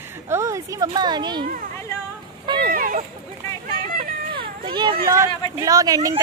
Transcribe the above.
ओह, इसकी मम्मा आ गई। तो ये व्लॉग एंडिंग।